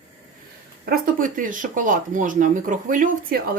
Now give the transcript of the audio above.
Розтопити шоколад можна в мікрохвильовці, але